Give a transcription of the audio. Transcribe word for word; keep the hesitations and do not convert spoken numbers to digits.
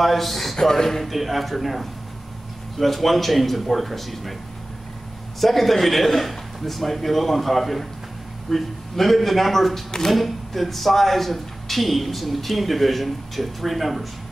Starting at the after now. So that's one change the Board of Trustees made. Second thing we did, this might be a little unpopular, we limited the number of, limited the size of teams in the team division to three members.